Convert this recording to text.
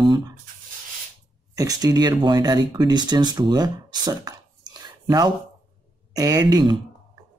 Exterior point are equidistant to a circle. Now adding.